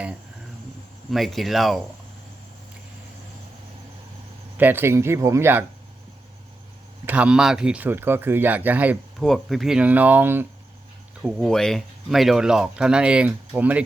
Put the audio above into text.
ไม่กินเหล้า แต่สิ่งที่ผมอยาก ทำมากที่สุดก็คืออยากจะให้พวกพี่ๆน้องๆ ถูกหวยไม่โดนหลอกเท่านั้นเองผมไม่ได้